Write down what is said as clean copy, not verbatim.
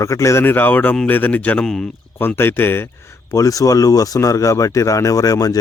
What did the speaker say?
దొరకట్లేదని రావడం లేదని జనం కొంతైతే, పోలీసు వాళ్ళు వస్తున్నారు కాబట్టి రానివ్వరేమని.